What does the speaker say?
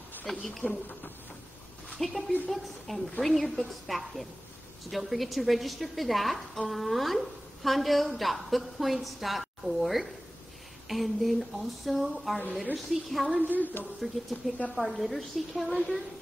that you can pick up your books and bring your books back in. So don't forget to register for that on hondo.bookpoints.org. And then also our literacy calendar. Don't forget to pick up our literacy calendar.